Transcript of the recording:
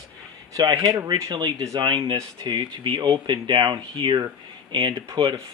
So I had originally designed this to be open down here and to put a